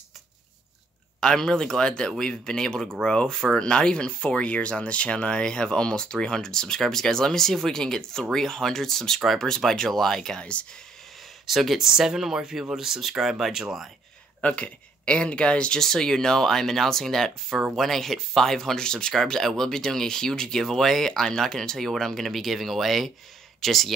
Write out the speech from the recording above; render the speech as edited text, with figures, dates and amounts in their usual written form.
I'm really glad that we've been able to grow for not even 4 years on this channel. I have almost 300 subscribers, guys. Let me see if we can get 300 subscribers by July, guys. So get 7 more people to subscribe by July. Okay, and guys, just so you know, I'm announcing that for when I hit 500 subscribers, I will be doing a huge giveaway. I'm not going to tell you what I'm going to be giving away just yet.